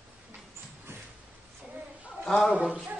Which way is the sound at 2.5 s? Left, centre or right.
Right.